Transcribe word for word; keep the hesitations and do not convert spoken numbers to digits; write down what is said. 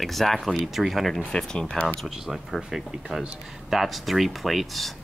Exactly three hundred fifteen pounds, which is like perfect because that's three plates.